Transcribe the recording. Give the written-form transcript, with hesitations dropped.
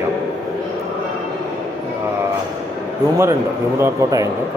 ഹ്യൂമറുണ്ട്, humour വർക്കൗട്ടായിരുന്നു.